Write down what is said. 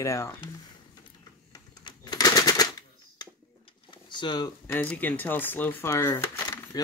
It out. So, as you can tell, Slowfire